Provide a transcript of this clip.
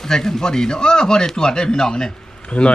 ใส่กันพอดีเนาะ เออ พอได้จวดได้พี่น้องเนี่ย น้อ